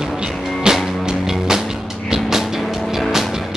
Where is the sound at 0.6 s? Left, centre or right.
Centre.